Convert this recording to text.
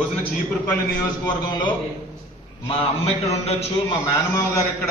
రోజున చీపురుపల్లి నియోజకవర్గంలో మా అమ్మ ఇక్కడ ఉండొచ్చు, మా మేనమామ గారు ఇక్కడ.